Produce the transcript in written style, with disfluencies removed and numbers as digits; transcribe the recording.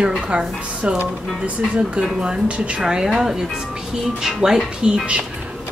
Zero carbs. So this is a good one to try out. It's peach, white peach.